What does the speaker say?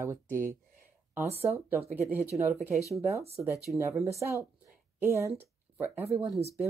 With Dee. Also, don't forget to hit your notification bell so that you never miss out. And for everyone who's been